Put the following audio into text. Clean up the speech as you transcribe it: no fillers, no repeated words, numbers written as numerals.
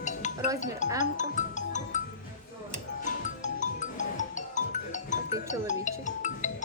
Розмір М. Такий чоловічий.